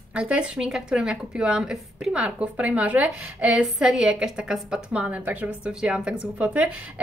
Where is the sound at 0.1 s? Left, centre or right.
Right.